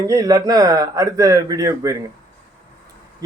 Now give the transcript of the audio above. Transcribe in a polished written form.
இல்லாட்டினா அடுத்த வீடியோவுக்கு போயிருங்க.